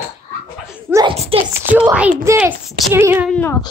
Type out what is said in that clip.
Let's destroy this channel.